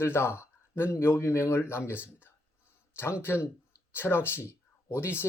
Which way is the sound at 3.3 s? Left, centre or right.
Left.